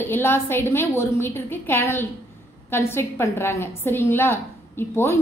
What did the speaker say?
எல்லா சைடுமே 1 மீட்டருக்கு கேனல் கன்ஸ்ட்ரக்ட் பண்றாங்க. சரிங்களா? இப்போ.